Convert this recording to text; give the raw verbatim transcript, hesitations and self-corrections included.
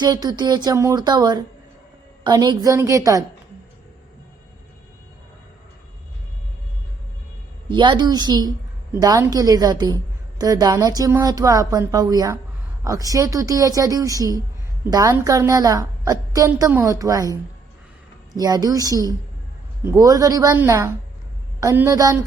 अक्षय तृतीयेच्या मुहूर्तावर अनेक जण घेतात. या दिवशी दान केले जाते. तर दानाचे महत्त्व आपण पाहूया. अक्षय तृतीयेच्या दिवशी दान करण्याला अत्यंत महत्त्व आहे. या दिवशी गोरगरिबांना अन्नदान.